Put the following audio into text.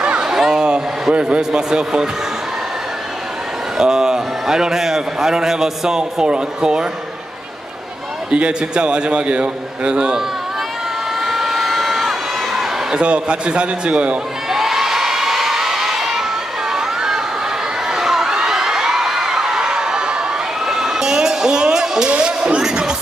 Where's my cell phone? I don't have a song for encore. 이게 진짜 마지막이에요. 그래서 같이 사진 찍어요.